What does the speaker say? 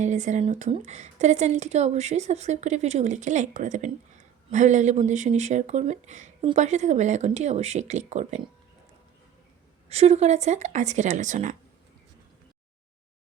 চ্যানেলে যারা নতুন তারা চ্যানেলটিকে অবশ্যই সাবস্ক্রাইব করে ভিডিওগুলিকে লাইক করে দেবেন। ভালো লাগলে বন্ধুদের সঙ্গে শেয়ার করবেন এবং পাশে থাকা বেল আইকনটি অবশ্যই ক্লিক করবেন। শুরু করা যাক আজকের আলোচনা।